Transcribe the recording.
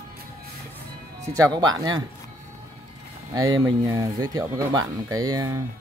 Xin chào các bạn nhé. Đây mình giới thiệu với các bạn cái.